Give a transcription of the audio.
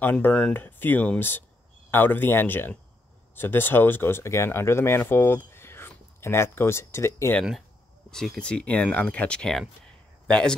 unburned fumes out of the engine. So this hose goes again under the manifold, and that goes to the in. So you can see in on the catch can. That is